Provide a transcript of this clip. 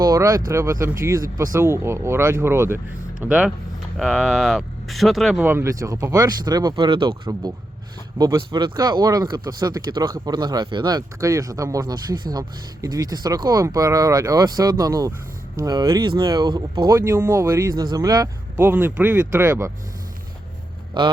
Орати, треба там чи їздити по селу, орати городи. Да? Що треба вам для цього? По-перше, треба передок, щоб був. Бо без передка оранка то все-таки трохи порнографія. Навіть, звісно, там можна шифінгом і 240-м переорати, але все одно, ну, різні погодні умови, різна земля, повний привід треба.